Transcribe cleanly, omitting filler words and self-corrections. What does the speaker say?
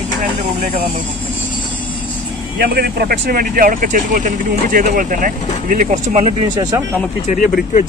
റൂമിലേക്കാണ് നമ്മൾ കൊടുക്കുന്നത്. ഇനി നമുക്ക് ഇത് പ്രൊട്ടക്ഷന് വേണ്ടിയിട്ട് അവിടെ ചെയ്ത പോലെ തന്നെ, ഇതിന് മുമ്പ് ചെയ്ത പോലെ തന്നെ ഇതിൽ കുറച്ച് മണ്ണിട്ടതിന് ശേഷം നമുക്ക് ചെറിയ ബ്രിക്ക് വെച്ച്.